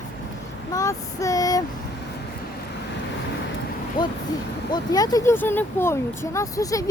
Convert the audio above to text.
Нас. От я тоді вже не пам'ятаю, чи нас вже.